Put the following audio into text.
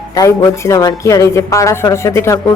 তাই বলছিলাম আর কি। আর এই যে পাড়া সরস্বতী ঠাকুর।